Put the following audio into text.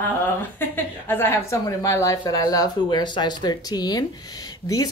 As I have someone in my life that I love who wears size 13. These